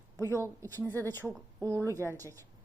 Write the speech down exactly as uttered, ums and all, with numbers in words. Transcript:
Bu yol ikinize de çok uğurlu gelecek.